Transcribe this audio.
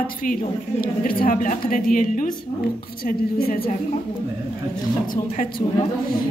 Filo درتها بالعقده ديال اللوز، وقفت هاد اللوزات هكا، خدمتهم بحال التومه.